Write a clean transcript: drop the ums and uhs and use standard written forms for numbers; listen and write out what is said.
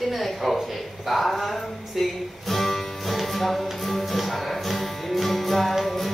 เนย โอเค3 4ช้าๆนะ